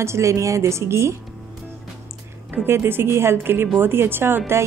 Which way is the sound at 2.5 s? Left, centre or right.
Right.